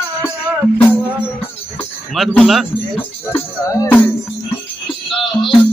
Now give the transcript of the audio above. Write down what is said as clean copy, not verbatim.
मत बोला।